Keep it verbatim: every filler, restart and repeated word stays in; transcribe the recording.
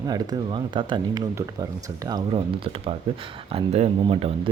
அடுத்து வாங்க தாத்தா நீங்களும் தொட்டு பாருங்கன்னு சொல்லிட்டு அவரும் வந்து தொட்டு பார்த்து அந்த மூமெண்ட்டை வந்து.